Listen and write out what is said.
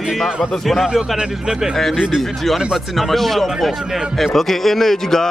Vha ḓo zwi vhona. Video kana ndi zwinepe? Ndi video hanefha tsini na mashopho. Okay, energy.